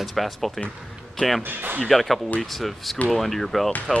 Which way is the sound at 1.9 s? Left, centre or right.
Centre.